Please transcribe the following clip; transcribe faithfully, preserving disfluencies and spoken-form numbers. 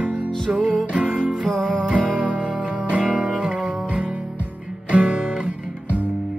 So far.